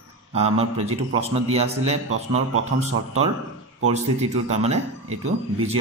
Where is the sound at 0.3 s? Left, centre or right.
Centre.